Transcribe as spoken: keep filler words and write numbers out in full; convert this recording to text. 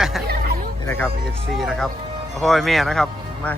นี่นะครับ FC นะครับพ่อแม่นะครับมา